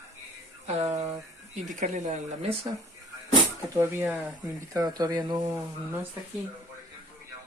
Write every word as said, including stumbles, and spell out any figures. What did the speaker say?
A indicarle la, la mesa, que todavía mi invitada todavía no, no está aquí.